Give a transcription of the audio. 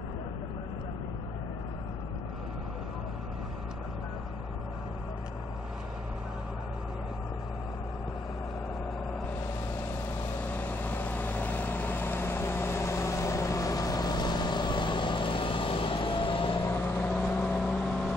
(no speech)